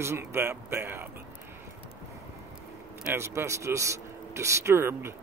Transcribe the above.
Isn't that bad. Asbestos disturbed.